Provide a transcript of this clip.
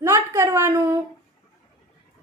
Not કરવાનું.